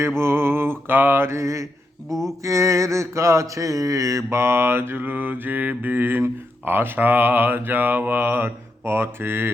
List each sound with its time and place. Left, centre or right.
0.2 s mantra: right
2.0 s speech: centre
2.4 s a sound: right